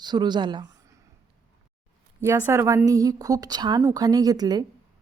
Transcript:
सुरू झाला. या सर्वांनीही खूप छान उखाणे घेतले.